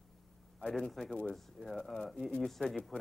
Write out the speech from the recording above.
I didn't think it was, you said you put